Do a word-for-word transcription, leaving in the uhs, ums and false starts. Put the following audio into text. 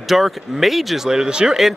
Dark Mages later this year, and